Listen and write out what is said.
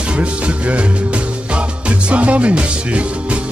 Twist again. It's the mummy season.